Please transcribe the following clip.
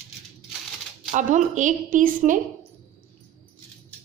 अब हम एक पीस में